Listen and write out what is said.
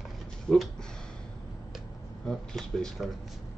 Whoop. Oh, just base card.